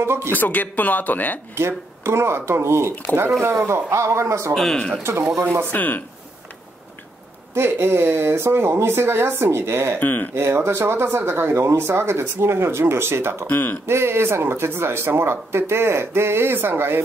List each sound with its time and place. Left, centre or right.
0.0 s speech: right
0.3 s speech: left
1.5 s speech: right
5.7 s speech: left
7.5 s speech: right
9.9 s speech: left
10.3 s speech: right
13.5 s speech: left
13.8 s speech: right